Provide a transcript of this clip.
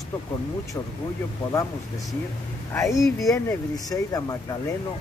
Con mucho orgullo podamos decir, ahí viene Briseida Magdaleno